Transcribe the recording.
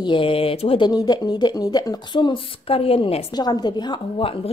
وهذا نداء نداء نداء، نقصوا من السكر يا الناس. حاجة غنبدا بها هو نبغي.